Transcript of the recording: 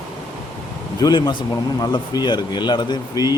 ஜூலை மாதம் போனோம்னா நல்லா ஃப்ரீயாக இருக்குது. எல்லா இடத்தையும் ஃப்ரீ.